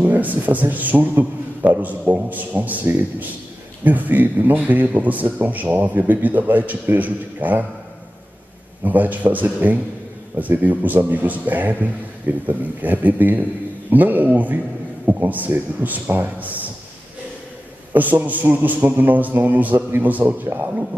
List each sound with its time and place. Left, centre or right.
0.0 s a man's voice: right
8.8 s a man's voice: right
17.9 s a man's voice: right